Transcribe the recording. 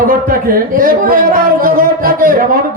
জগৎটাকে। দেখবো এবার জগৎটাকে। যেমন।